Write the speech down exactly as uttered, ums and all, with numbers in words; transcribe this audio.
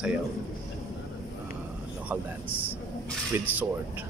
Sayaw. Uh, local dance with sword.